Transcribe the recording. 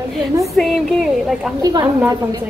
Same के, like I'm not.